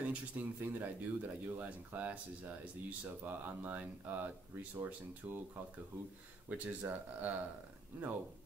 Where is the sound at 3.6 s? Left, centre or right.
Right.